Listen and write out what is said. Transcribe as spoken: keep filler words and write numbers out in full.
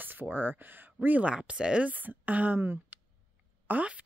For relapses, um, often.